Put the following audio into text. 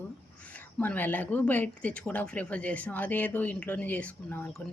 మనం ఎలాగో బయట తెచ్చుకోవడానికి ప్రిఫర్ చేస్తాం, అదేదో ఇంట్లోనే చేసుకున్నాం అనుకోండి.